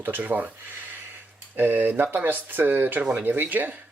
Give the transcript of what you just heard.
Żółto-czerwony. Natomiast czerwony nie wyjdzie.